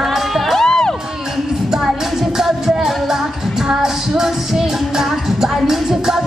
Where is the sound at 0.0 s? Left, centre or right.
Centre.